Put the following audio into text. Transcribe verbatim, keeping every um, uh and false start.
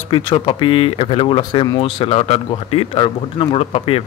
স্পিটছৰ পাপি এভেইলেবল আছে মোৰ চেলাৰৰ তাত গুৱাহাটীত আৰু বহুত দিনৰ মূৰত পাপি।